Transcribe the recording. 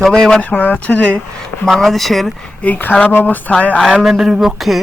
তবে এবার শোনা যাচ্ছে যে বাংলাদেশের এই খারাপ অবস্থায় আয়ারল্যান্ডের বিপক্ষে।